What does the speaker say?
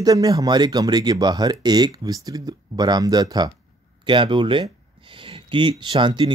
में हमारे कमरे के बाहर एक विस्तृत बरामदा था। क्या यहाँ पे बोल रहे हैं कि शांति।